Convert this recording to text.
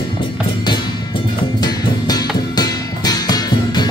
(no speech)